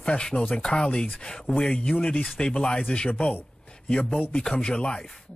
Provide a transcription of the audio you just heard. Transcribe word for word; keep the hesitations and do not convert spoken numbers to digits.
Professionals and colleagues where unity stabilizes your boat. Your boat becomes your life.